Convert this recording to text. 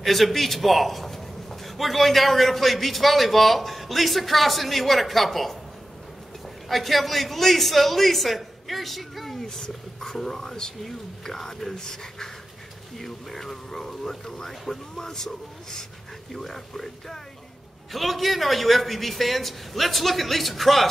Is a beach ball. We're going down, we're going to play beach volleyball. Lisa Cross and me, what a couple. I can't believe Lisa, here she comes. Lisa Cross, you goddess. You Marilyn Monroe looking like with muscles. You Aphrodite. Hello again, all you FBB fans. Let's look at Lisa Cross.